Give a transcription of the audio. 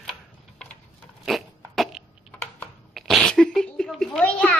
이거 뭐야?